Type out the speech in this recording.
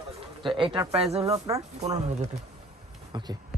তো এটার প্রাইস হলো আপনার 15,000 টাকা। ওকে।